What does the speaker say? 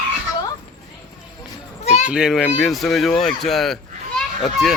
Actually એનું ambience તમે જુઓ. એકચ્યુઅલી અત્યારે.